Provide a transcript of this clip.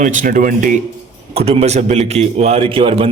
ఇచ్చినటువంటి కుటుంబ సభ్యులకి, వారికి వారి.